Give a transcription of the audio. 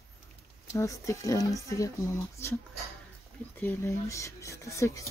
Lastikli elinizi yakmamak için 1000 TL'ymiş. Şu da 8.